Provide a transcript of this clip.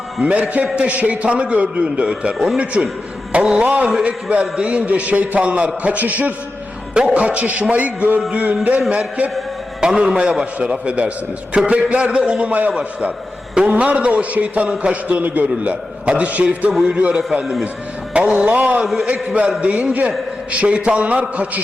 Merkep de şeytanı gördüğünde öter. Onun için Allahu Ekber deyince şeytanlar kaçışır. O kaçışmayı gördüğünde merkep anırmaya başlar, affedersiniz. Köpekler de ulumaya başlar. Onlar da o şeytanın kaçtığını görürler. Hadis-i şerifte buyuruyor Efendimiz. Allahu Ekber deyince şeytanlar kaçışır.